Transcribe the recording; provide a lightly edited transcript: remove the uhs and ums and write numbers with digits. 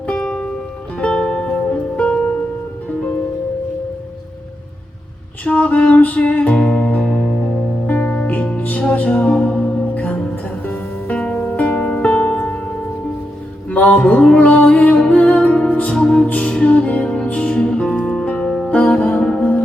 조금씩 잊혀져 간다. 머물러 있는 청춘인 줄 알았는데.